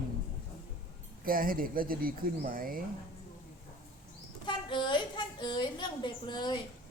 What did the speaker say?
แก้ให้เด็กแล้วจะดีขึ้นไหม ท่านเอ๋ยท่านเอ๋ยเรื่องเด็กเลย